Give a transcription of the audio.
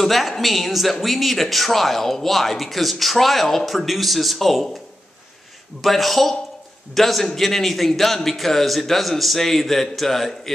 So that means that we need a trial. Why? Because trial produces hope, but hope doesn't get anything done because it doesn't say that